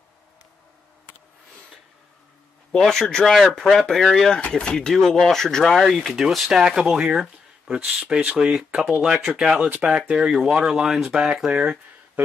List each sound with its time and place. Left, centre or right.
2.8 s speech: centre
4.4 s speech: centre
9.7 s speech: right
9.9 s speech: centre